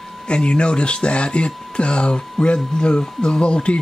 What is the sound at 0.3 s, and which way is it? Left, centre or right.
Speech, left.